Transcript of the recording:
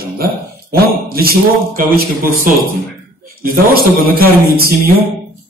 Да? Он для чего, в кавычках, был создан? Для того, чтобы накормить семью.